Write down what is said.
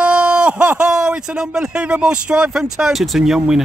Oh, it's an unbelievable strike from Tony. Richardson Young.